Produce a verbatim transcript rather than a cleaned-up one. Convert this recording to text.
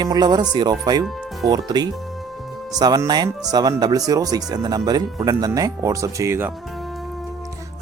താല്പര്യമുള്ളവർ zero five four three seven nine seven double zero six എന്ന നമ്പറിൽ ഉടൻ തന്നെ വാട്സപ്പ് ചെയ്യുക.